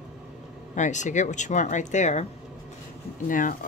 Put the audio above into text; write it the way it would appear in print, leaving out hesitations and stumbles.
All right, so you get what you want right there. Now,